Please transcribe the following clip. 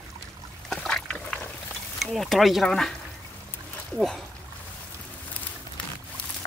អូត្រីច្រើនណាស់អូ។